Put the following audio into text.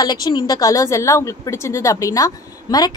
Collection, இந்த colours எல்லாம் உங்களுக்கு பிடிச்சிருந்தது அப்படின்னா மறக்க.